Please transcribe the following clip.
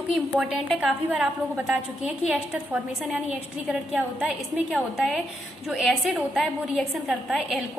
कि इंपॉर्टेंट है, काफी बार आप लोगों को बता चुकी हैं कि एस्टर फॉर्मेशन यानी एस्टरीकरण क्या होता है। इसमें क्या होता है, जो एसिड होता है वो रिएक्शन करता है